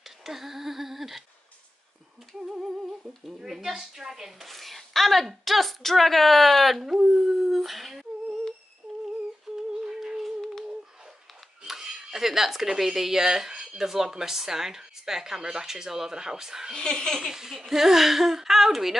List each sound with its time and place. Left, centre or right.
0.2 s speech: centre
2.3 s humming: centre
3.3 s speech: centre
4.5 s a woman's voice: centre
7.2 s howl: centre
9.5 s humming: centre
9.8 s a sound: centre
11.6 s speech: centre
13.5 s a sound: right
13.8 s speech: centre
16.7 s a child's voice: left
17.3 s speech: centre